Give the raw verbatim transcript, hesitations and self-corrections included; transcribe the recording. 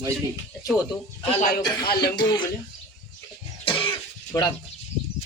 શું હતું? આ આ લંબુ બોલે થોડા.